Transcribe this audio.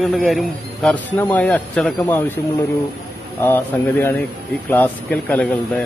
കാര്യം കർശനമായ അച്ചടക്കം ആവശ്യമുള്ളൊരു സംഗതിയാണ് ഈ ക്ലാസിക്കൽ കലകളുടെ.